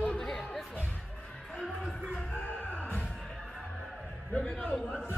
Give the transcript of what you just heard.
Over here, this way. I want to see it. Here we go. Watch.